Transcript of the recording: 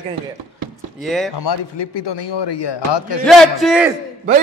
ये हमारी फ्लिपी तो नहीं हो रही है, हाथ कैसे? ये चीज भाई।